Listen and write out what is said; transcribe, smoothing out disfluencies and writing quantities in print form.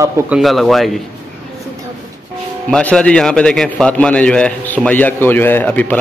आपको कंघा लगवाएगी। माशाअल्लाह जी यहाँ पे देखें फातिमा ने जो है सुमैया को जो है अभी।